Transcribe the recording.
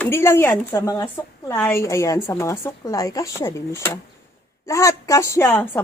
Hindi lang yan, sa mga suklay, ayan, sa mga suklay, kasya din siya. Lahat kasya sa